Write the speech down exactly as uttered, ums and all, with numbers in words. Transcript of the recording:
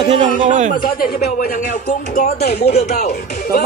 Thế rong câu ơi. Mà giá rẻ như bèo vào nhà nghèo cũng có thể mua được nào.